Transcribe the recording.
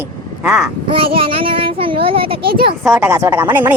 હા. અમારા જેવા નાના માણસોનો રોલ હોય તો કેજો. 100%, 100%. મને.